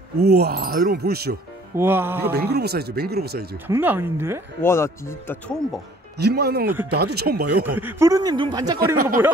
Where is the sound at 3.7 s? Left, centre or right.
Centre.